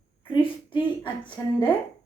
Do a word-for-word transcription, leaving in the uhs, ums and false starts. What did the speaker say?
Christy അച്ഛന്റെ.